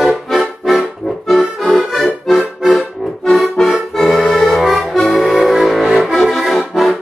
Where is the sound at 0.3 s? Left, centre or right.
Centre.